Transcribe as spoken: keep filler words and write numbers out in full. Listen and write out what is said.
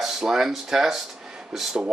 Lens test. This is the